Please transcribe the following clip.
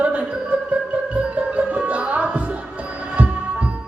ใหม่